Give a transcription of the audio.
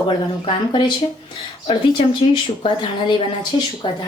ઓગળવાનું કામ કરે છે. અડધી ચમચી સૂકા ધાણા લેવાના છે. સૂકા ધાણા.